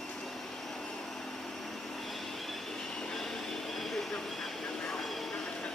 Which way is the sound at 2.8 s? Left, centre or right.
Left.